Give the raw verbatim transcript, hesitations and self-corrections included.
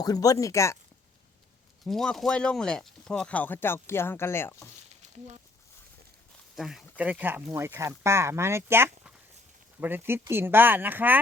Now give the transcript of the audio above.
ขึ้นเบิดนี่กะ งัวควายลงแหละเพราะว่าเขาเขาเจ้าเกี่ยวหังกันแล้ว จ้ะก็ได้ขามหวยขามป้ามานะจ๊ะ บริติดตีนบ้านนะคะ